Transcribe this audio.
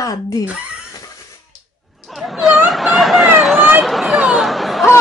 Lan ne like diyor.